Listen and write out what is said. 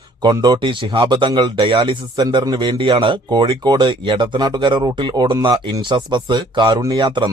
Kondotty Shihab Thangal dialysis സെന്ററിന് വേണ്ടിയാണ് കോഴിക്കോട് എടത്തനാട്ടുകര റൂട്ടിൽ ഓടുന്ന ഇൻഷാസ് ബസ് കാരുണ്യയാത്ര.